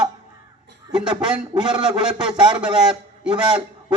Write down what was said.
இந்த பெண் உயர்ந்த குலத்தை சார்ந்தவர். இவர்.